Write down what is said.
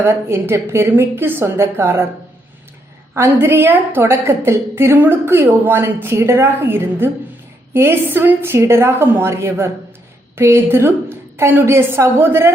என்ற பெருமைக்கு சொந்தக்காரர். அந்திரேயா தொடக்கத்தில் திருமுழுக்கு யோவானின் சீடராக இருந்து இயேசுவின் சீடராக மாறியவர். பேதுரு தன்னுடைய சகோதரர்